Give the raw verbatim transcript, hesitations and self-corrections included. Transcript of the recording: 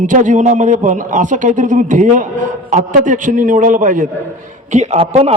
तुमच्या जीवनामध्ये पण असं काहीतरी तुम्ही ध्येय आत्ताच या क्षणी निवडायला पाहिजेत की आपण.